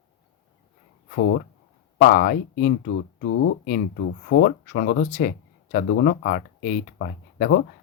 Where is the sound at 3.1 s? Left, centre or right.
Left.